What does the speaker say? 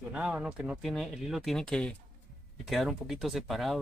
Mencionaba, ¿no? Que no tiene, el hilo tiene que quedar un poquito separado.